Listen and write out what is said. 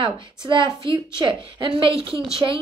To their future and making change.